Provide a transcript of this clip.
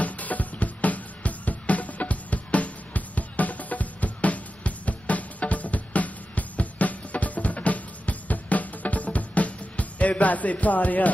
Everybody say party up.